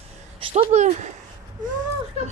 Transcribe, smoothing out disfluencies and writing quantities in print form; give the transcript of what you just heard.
Чтобы...